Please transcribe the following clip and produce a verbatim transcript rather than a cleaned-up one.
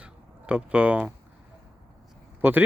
Тобто потрібно.